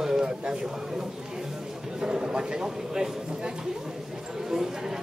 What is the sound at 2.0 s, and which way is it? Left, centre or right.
Speech, right.